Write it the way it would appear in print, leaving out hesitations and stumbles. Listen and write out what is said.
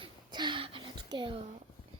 자, 발라줄게요.